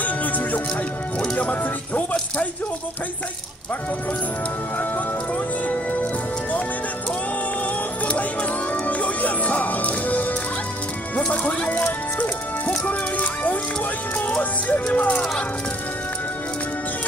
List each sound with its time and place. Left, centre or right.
0.0 s music: left
5.7 s music: left
8.1 s music: left
14.2 s speech: left